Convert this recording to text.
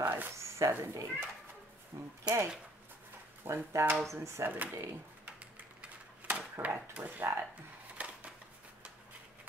570. Okay, 1,070. We're correct with that.